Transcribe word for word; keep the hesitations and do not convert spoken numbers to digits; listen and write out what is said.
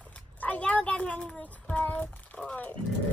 Og jeg vil gerne have en spray. Nej.